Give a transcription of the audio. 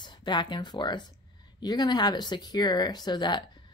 Back and forth. You're going to have it secure so that